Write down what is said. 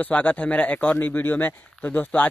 स्वागत है मेरा एक और नई वीडियो में। तो दोस्तों आज।